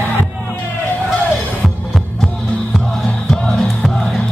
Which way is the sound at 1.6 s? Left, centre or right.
Centre.